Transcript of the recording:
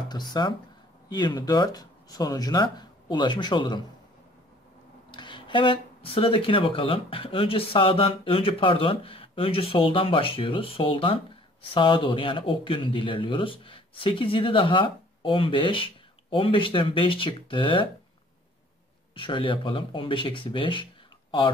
Arttırsam 24 sonucuna ulaşmış olurum. Hemen sıradakine bakalım. Önce soldan başlıyoruz. Soldan sağa doğru, yani ok yönünde ilerliyoruz. 8, 7 daha 15. 15'ten 5 çıktı. Şöyle yapalım. 15 eksi 5.